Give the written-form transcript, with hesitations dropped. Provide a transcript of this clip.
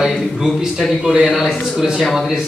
Group study করে analysis করেছি আমাদের।